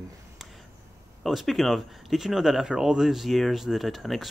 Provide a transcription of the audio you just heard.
Oh, speaking of, did you know that after all these years, the Titanic's